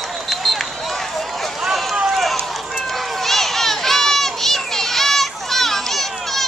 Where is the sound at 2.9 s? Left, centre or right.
Centre.